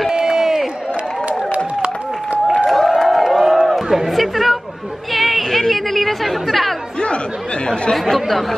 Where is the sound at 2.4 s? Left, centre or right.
Centre.